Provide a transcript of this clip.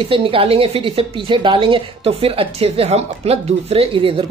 इसे निकालेंगे, फिर इसे पीछे डालेंगे, तो फिर अच्छे से हम अपना दूसरे इरेजर।